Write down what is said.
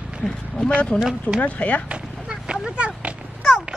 我们要种点菜呀。我们走，Go。